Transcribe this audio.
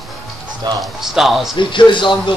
Stars. Stars. Because I'm the